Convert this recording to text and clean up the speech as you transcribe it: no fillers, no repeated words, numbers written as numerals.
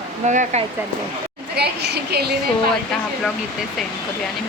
बघा काय चाललंय. काय केली नाही. सो आता हा ब्लॉग इथे सेंड करूया आणि.